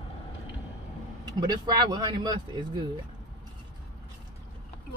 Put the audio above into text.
But this fried with honey mustard is good.